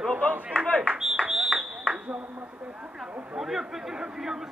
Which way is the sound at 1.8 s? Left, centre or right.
Right.